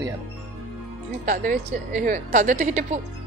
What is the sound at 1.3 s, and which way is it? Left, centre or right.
A woman's voice, right.